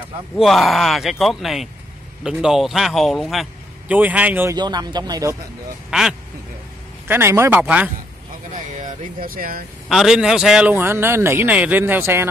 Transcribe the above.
Wow, cái cốp này đựng đồ tha hồ luôn ha. Chui hai người vô nằm trong này được. Hả? Cái này mới bọc hả? Không, cái này rin theo xe. À, rin theo xe luôn hả? Nó nỉ này rin theo xe.